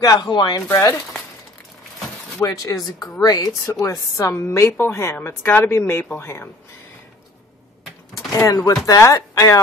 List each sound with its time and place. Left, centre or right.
0.0 s speech: left
0.6 s a woman's voice: left
2.4 s a woman's voice: left
8.3 s a woman's voice: left